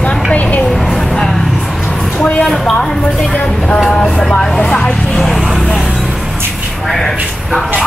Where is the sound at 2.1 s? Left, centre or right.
Left.